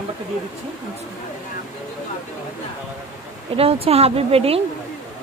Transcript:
নাম্বারটা দিয়ে দিচ্ছি। এটা হচ্ছে হাবিব বেডিং।